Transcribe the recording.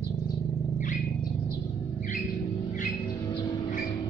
(no speech)